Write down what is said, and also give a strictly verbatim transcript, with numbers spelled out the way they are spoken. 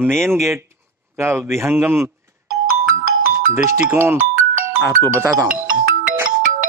Main gate का विहंगम दृष्टिकोण आपको बताता हूँ।